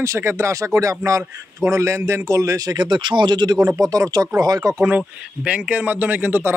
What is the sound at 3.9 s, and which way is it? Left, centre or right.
Speech, right.